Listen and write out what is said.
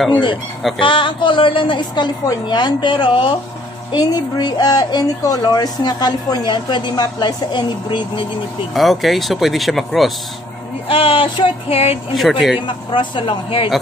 Hindi. Okay. Ang color lang na is Californian, pero any colors nga Californian pwede ma-apply sa any breed nga guinea pig. Okay, so pwede siya ma-cross. Short-haired, hindi pwede ma-cross sa long-haired.